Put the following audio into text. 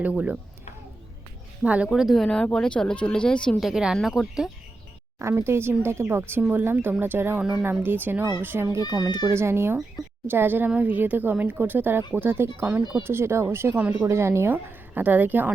আলুগুলো ভালো করে ধুয়ে নেওয়ার পরে চলো চলে যাই সিমটাকে রান্না করতে। আমি তো এই সিমটাকে বকছিম বললাম, তোমরা যারা অন্য নাম দিয়ে চেনো অবশ্যই আমাকে কমেন্ট করে জানিও। যারা যারা আমার ভিডিওতে কমেন্ট করছো তারা কোথা থেকে কমেন্ট করছো সেটা অবশ্যই কমেন্ট করে জানিও। আর তাদেরকে।